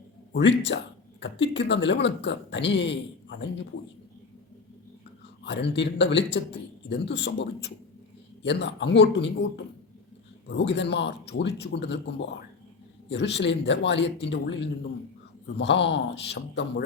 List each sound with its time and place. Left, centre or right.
0.3 s speech: left
5.4 s speech: left
10.5 s speech: left
15.5 s speech: left